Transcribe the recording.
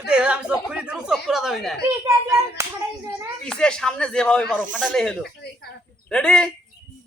আমি চোখ খুলি দিল, চোখ খোলা যাবে না। পিছে সামনে যেভাবে পারো ফাটালেই হলো। রেডি?